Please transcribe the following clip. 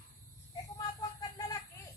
Kay kung makuha kan lalaki,